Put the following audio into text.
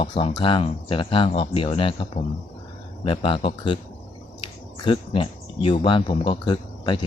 อกสองข้างแต่ละข้างออกเดี่ยวนะครับผม และปลาก็คึก คึกเนี่ยอยู่บ้านผมก็คึกไปถึง